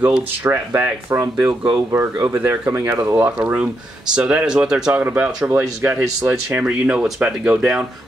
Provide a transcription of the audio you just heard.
Gold strap back from Bill Goldberg over there coming out of the locker room. So that is what they're talking about. Triple H has got his sledgehammer. You know what's about to go down.